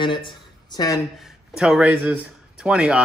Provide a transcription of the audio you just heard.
Minutes, 10 toe raises, 20